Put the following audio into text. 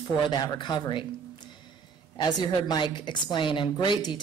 For that recovery. As you heard Mike explain in great detail,